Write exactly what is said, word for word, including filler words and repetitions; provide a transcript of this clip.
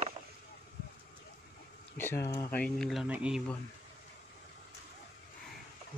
Isa kainin lang ng ibon.